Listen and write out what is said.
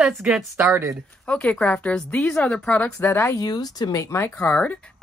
Let's get started. Okay, crafters, these are the products that I use to make my card.